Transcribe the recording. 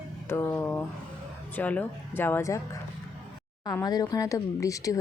তো চলো যাওয়া যাক। আমাদের ওখানে তো বৃষ্টি।